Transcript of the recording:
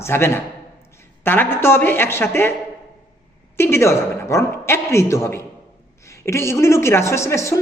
যাবে না। তালাক দিতে হবে একসাথে তিনটি দেওয়া যাবে না, বরং একটি দিতে হবে। এগুলি হলো কি রাসূল।